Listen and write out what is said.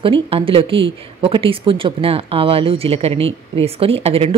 అందులోకి 1 tea spoon చొప్పున ఆవాలు, జీలకర్రని వేసుకొని అవి రెండు